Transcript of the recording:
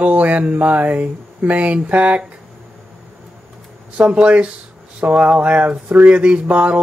In my main pack someplace, so I'll have 3 of these bottles.